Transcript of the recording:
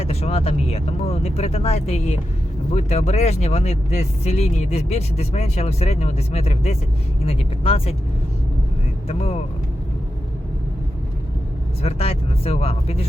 Що вона там є. Тому не перетинайте її, будьте обережні, вони десь ці лінії десь більше, десь менше, але в середньому десь метрів 10, іноді 15. Тому звертайте на це увагу. Під'їжджаємо.